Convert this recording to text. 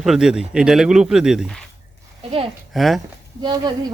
উপরে দিয়ে দিই, এই ডাইলাগুলো উপরে দিয়ে দিই। হ্যাঁ। দেওয়া যায়।